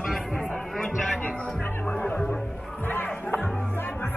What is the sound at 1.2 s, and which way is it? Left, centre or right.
Music, left.